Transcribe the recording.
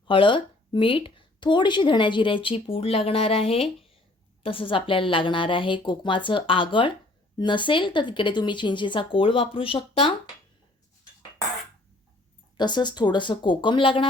हळद, मीठ, थोडीशी धण्याजिऱ्याची पूड लागणार आहे. तसंच आपल्याला लागणार आहे कोकमाचं आगळ. नसेल तर तिकडे तुम्ही चिंचेचा कोळ वापरू शकता. तसंच थोडंसं कोकम लागणार.